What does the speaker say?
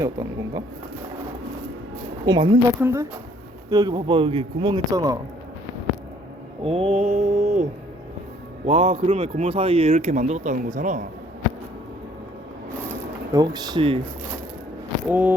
였다는 건가? 어, 맞는 것 같은데? 여기 봐봐, 여기 구멍 있잖아. 오, 와, 그러면 건물 사이에 이렇게 만들었다는 거잖아. 역시. 오.